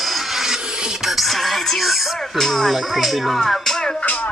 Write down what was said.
Hip Hop Star Radio. Feeling like a villain.